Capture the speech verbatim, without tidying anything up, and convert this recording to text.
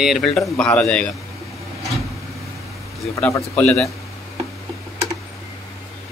Air filter बाहर आ जाएगा। तो फटाफट से खोल लेते हैं।